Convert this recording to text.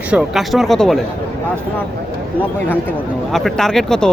100। Customer কত বলে? Customer 90 ভাঙতে বলে। আপনার টার্গেট কত?